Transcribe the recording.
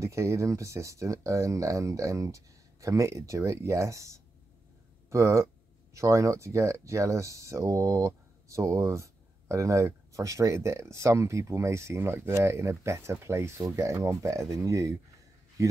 Dedicated and persistent and committed to it, yes. But try not to get jealous or sort of, I don't know, frustrated that some people may seem like they're in a better place or getting on better than you. You